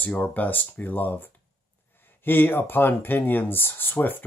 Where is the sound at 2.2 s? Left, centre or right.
Left.